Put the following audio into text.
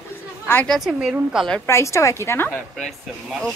আর একটা আছে maroon colour, প্রাইসটাও একই তাই না? হ্যাঁ, প্রাইস।